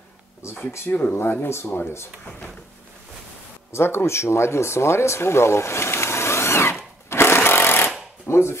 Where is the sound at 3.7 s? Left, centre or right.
Left.